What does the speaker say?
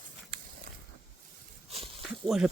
Боже.